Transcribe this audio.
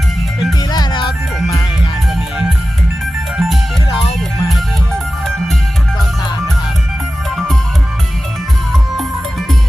เป็นปีแรกนะครับที่ผมมาในงานวันนี้ ปีที่แล้วผมมาที่ ดอนตาลนะครับ